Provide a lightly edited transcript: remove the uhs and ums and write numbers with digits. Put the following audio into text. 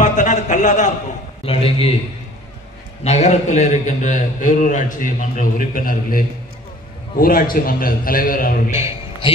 பார்த்தோன்னா அது கல்லாதான் இருக்கும். அடங்கி நகரத்தில் இருக்கின்ற பேரூராட்சி மன்ற உறுப்பினர்களே, ஊராட்சி மன்ற தலைவர் அவர்களே.